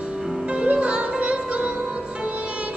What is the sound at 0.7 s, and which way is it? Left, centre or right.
Music, right.